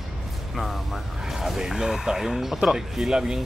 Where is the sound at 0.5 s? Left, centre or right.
Centre.